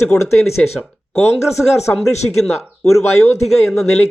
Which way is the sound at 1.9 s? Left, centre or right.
Left.